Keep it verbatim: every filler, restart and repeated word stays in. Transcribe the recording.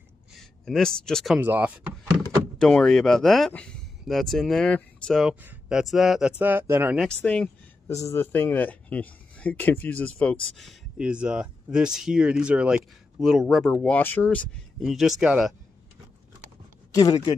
And this just comes off. Don't worry about that. That's in there. So that's that, that's that. Then our next thing, this is the thing that confuses folks, is uh, this here. These are like little rubber washers, and you just gotta give it a good